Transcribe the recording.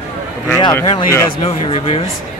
Apparently. Yeah, apparently he does movie reviews.